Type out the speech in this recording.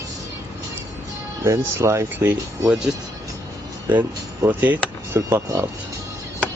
Then slightly wedge it, then rotate to pop out.